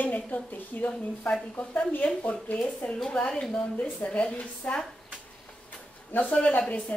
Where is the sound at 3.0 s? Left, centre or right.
Left.